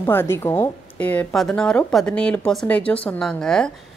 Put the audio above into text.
அதிகம், 16 17% சொன்னாங்க.